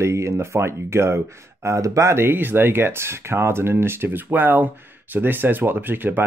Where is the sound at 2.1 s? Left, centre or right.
Right.